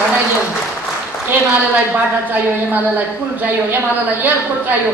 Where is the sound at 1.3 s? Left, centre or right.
Right.